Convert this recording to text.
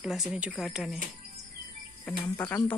Sebelah sini juga ada nih penampakan.